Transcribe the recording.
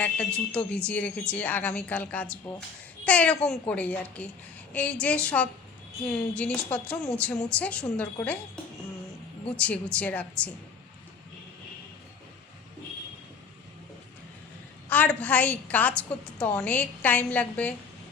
একটা জুতো ভিজিয়ে রেখেছি, আগামীকাল কাচবো। তা এরকম করেই আর কি। এই যে সব জিনিসপত্র মুছে মুছে সুন্দর করে গুছিয়ে গুছিয়ে রাখছি। আর ভাই কাজ করতে তো অনেক টাইম লাগবে।